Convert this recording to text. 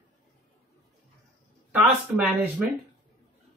Task management.